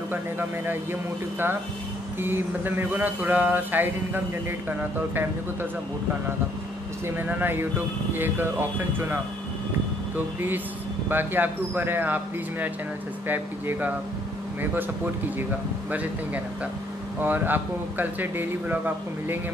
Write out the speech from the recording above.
करने का मेरा ये मोटिव था कि मतलब मेरे को ना थोड़ा side income generate करना था और फैमिली को थोड़ा सपोर्ट करना था, इसलिए मैंने ना यूट्यूब एक ऑप्शन चुना। तो प्लीज़ बाकी आपके ऊपर है, आप प्लीज़ मेरा चैनल सब्सक्राइब कीजिएगा, मेरे को सपोर्ट कीजिएगा, बस इतना ही कहना था। और आपको कल से डेली ब्लॉग आपको मिलेंगे।